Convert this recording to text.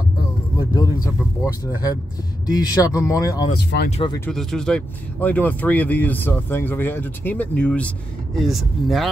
Like buildings up in Boston ahead. D Shopping Morning on this fine, terrific Tuesday. Only doing three of these things over here. Entertainment news is now.